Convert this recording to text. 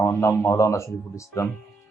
আমার নাম মাওলানা শরীফুল ইসলাম।